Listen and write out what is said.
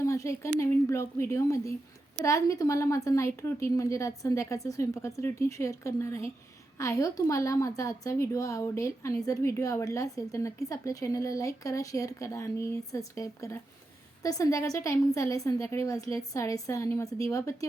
माझ्या एका नवीन ब्लॉग व्हिडिओमध्ये. तर आज मी तुम्हाला माझं नाईट रुटीन म्हणजे रात संध्याकाळचं स्वयंपाकाचं रुटीन शेअर करणार आहे. I hope तुम्हाला माझा आजचा व्हिडिओ आवडेल आणि जर व्हिडिओ आवडला असेल तर नक्कीच आपल्या चॅनलला लाईक करा, शेअर करा आणि सबस्क्राईब करा. तर संध्याकाळचं टायमिंग झालं आहे, संध्याकाळी वाजले आहेत 6:30 आणि माझं दिवाबत्ती.